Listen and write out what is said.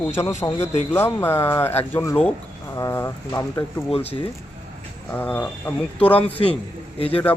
পৌঁছানোর সঙ্গে দেখলাম একজন লোক, নামটা একটু বলছি, মুক্তরাম সিং, এজেড।